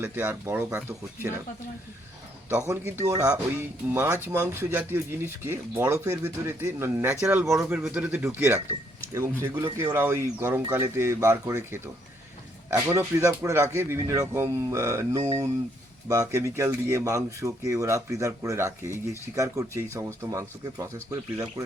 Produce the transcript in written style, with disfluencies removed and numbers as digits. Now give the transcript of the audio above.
আর বরফ এত হচ্ছে না, তখন কিন্তু ওরা ওই মাছ মাংস জাতীয় জিনিসকে বরফের ভেতরেতে, ন্যাচারাল বরফের ভেতরেতে ঢুকিয়ে রাখতো এবং সেগুলোকে ওরা ওই গরমকালেতে বার করে খেত। এখনও প্রিজার্ভ করে রাখে, বিভিন্ন রকম নুন বা কেমিক্যাল দিয়ে মাংসকে ওরা প্রিজার্ভ করে রাখে। এই যে শিকার করছে এই সমস্ত মাংসকে প্রসেস করে প্রিজার্ভ করে।